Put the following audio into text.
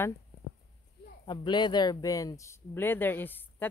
A bleather bench. Bleather is that.